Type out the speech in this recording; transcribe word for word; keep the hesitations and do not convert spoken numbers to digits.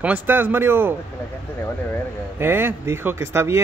¿Cómo estás, Mario? Que la gente le vale verga, ¿verdad? ¿Eh? Dijo que está bien.